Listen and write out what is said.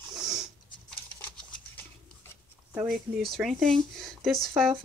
That way it can be used for anything. This file